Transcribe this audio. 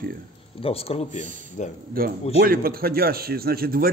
Да, в скорлупе, да. Да, очень более подходящие, значит,